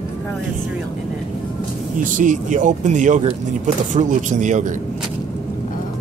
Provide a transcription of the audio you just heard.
Probably has cereal in it. You see, you open the yogurt and then you put the Froot Loops in the yogurt.